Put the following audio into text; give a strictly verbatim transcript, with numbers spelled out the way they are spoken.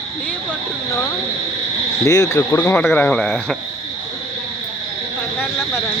Leave போட்டிருக்கணும். லீவுக்கு கொடுக்க மாட்டேங்கிறாங்களே. வந்தார்ல பாரு.